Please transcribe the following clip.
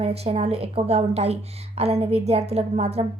క్షణాలు ఎక్కువగా ఉంటాయి. అలానే విద్యార్థులకు మాత్రం.